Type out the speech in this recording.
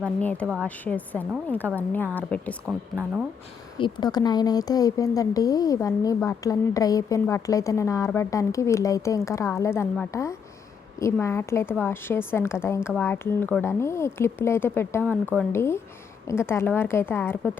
అవన్నీ అయితే వాష్ చేసాను. ఇంకా అవన్నీ ఆరబెట్టేసుకుంటున్నాను. ఇప్పుడు ఒక 9 అయితే అయిపోయిందండి. ఇవన్నీ బట్టలన్నీ డ్రై అయిపోయిన బట్టలు అయితే నేను ఆరబెట్టడానికి వీళ్ళైతే ఇంకా రాలేదన్నమాట. ఈ మ్యాట్లు అయితే వాష్ చేశాను కదా, ఇంకా వాటిని కూడా క్లిప్పులు అయితే పెట్టామనుకోండి ఇంకా తెల్లవారికి అయితే ఆరిపోతాయి.